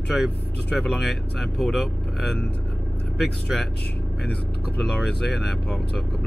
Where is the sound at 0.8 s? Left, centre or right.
Centre.